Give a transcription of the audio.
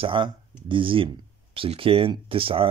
9 dixièmes، بسلكين 9.